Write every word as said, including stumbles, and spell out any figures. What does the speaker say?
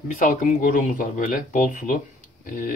Bir salkım goruğumuz var böyle bol sulu. Ee,